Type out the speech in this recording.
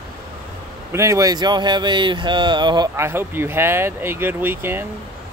But anyways, y'all have a, I hope you had a good weekend.